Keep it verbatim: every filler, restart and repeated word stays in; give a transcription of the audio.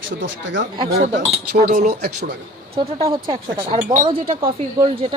একশো দশ টাকা, বড়টা, ছোট হলো একশো টাকা। ছোটটা হচ্ছে একশো টাকা। আর বড় যেটা কফি গোল্ড যেটা।